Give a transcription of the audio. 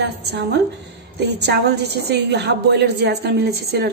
चावल। तऽ ई चावल जे छै से हाफ बॉयलर जे आजकल मिलै छै से।